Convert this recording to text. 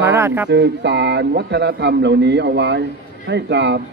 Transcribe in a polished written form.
ราชครับ สืบสานวัฒนธรรมเหล่านี้เอาไว้ให้ตราบ